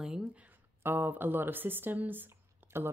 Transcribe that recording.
Of a lot of systems, a lot